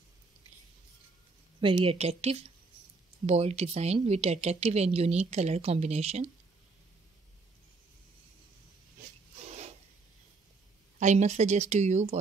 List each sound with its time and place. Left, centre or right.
1.6 s speech: centre
11.0 s speech: right